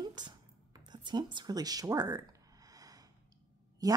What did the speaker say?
That seems really short. Yeah.